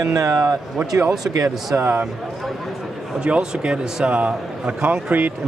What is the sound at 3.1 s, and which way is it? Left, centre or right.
A man's voice, right.